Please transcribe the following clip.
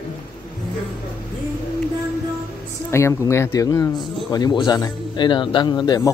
Anh em cùng nghe tiếng của những bộ dàn này. Đây là đang để mộc.